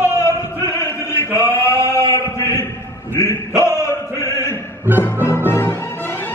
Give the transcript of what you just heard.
Tri carti, tri carti.